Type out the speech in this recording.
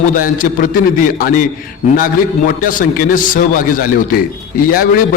समुदायांचे प्रतिनिधी आणि नागरिक मोठ्या संख्येने सहभागी झाले होते. यावेळी.